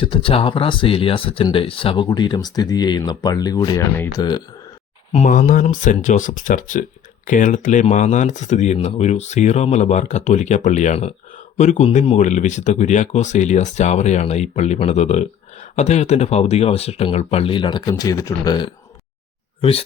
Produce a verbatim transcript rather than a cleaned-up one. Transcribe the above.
വിശുദ്ധ ചാവറ ഏലിയാസച്ചന്റെ ശവകുടീരം സ്ഥിതി ചെയ്യുന്ന പള്ളി കൂടിയാണ് ഇത്. മാന്നാനം saint Joseph church കേരളത്തിലെ മാന്നാനത്ത് സ്ഥിതി ചെയ്യുന്ന ഒരു സീറോ മലബാർ കത്തോലിക്ക പള്ളിയാണ്. ഒരു കുന്നിൻ മുകളിൽ വിശുദ്ധ കുര്യാക്കോസ് ഏലിയാസ് ചാവറയാണ് ഈ പള്ളി പണിതത്. അദ്ദേഹത്തിന്റെ ഭൗതിക അവശിഷ്ടങ്ങൾ പള്ളിയിൽ അടക്കം ചെയ്തിട്ടുണ്ട്. വിശുദ്ധ.